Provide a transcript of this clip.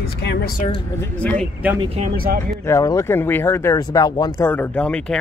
These cameras, sir? Is there any dummy cameras out here? Yeah, we're looking. We heard there's about 1/3 are dummy cameras.